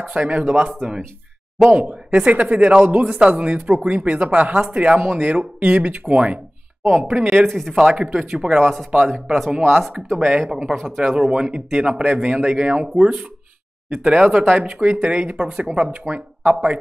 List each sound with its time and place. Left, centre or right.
0.0 s speech: centre
7.1 s speech: centre
8.0 s speech: centre
9.0 s speech: centre
10.2 s speech: right
11.0 s speech: centre
12.0 s speech: right
14.0 s speech: right
14.7 s speech: centre